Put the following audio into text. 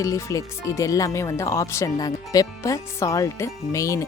Chilli flakes இது எல்லாமே வந்து ஆப்ஷன் தாங்க. Pepper, salt main.